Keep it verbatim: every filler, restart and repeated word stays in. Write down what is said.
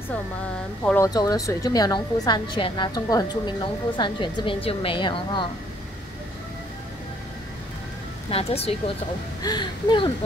是我们婆罗洲的水，就没有农夫山泉啦。中国很出名农夫山泉，这边就没有哈。拿着水果走，没有很。